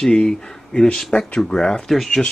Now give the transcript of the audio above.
See in a spectrograph, there's just